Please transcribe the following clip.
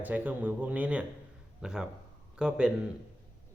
ใช้เครื่องมือพวกนี้เนี่ย นะครับ ก็เป็น